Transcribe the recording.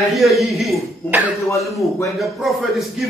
Hear ye him. Momonete wa lemokwe. The prophet is giving.